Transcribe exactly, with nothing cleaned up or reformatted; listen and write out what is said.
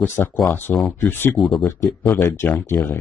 Questa qua sono più sicuro perché protegge anche il resto.